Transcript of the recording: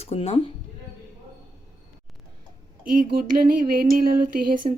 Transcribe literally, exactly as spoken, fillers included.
కుందాం. ఈ గుడ్లని వేడి నీళ్ళలో తీసేసిన.